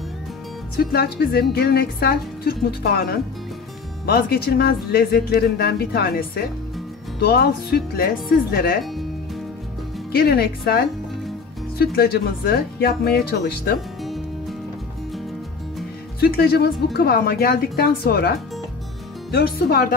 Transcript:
Sütlaç bizim geleneksel Türk mutfağının vazgeçilmez lezzetlerinden bir tanesi. Doğal sütle sizlere geleneksel sütlacımızı yapmaya çalıştım. Sütlacımız bu kıvama geldikten sonra 4 su bardağı